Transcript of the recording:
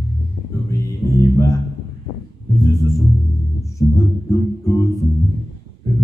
Do, re, mi, fa, mi, so, so, so, so, do, do, do, do.